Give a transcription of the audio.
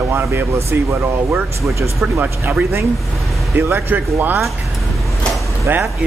I want to be able to see what all works, which is pretty much everything. Electric lock, that